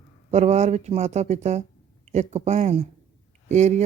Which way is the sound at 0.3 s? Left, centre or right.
Right.